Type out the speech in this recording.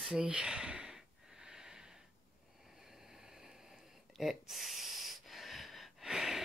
See, it's.